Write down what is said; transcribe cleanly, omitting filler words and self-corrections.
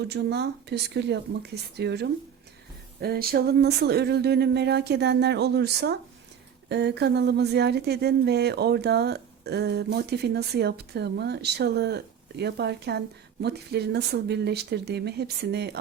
Ucuna püskül yapmak istiyorum. Şalın nasıl örüldüğünü merak edenler olursa kanalımı ziyaret edin ve orada motifi nasıl yaptığımı, şalı yaparken motifleri nasıl birleştirdiğimi hepsini